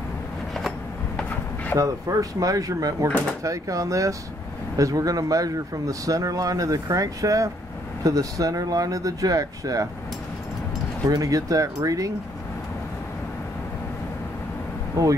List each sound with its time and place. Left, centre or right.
1.8 s speech: right
11.1 s speech: right
15.0 s speech: right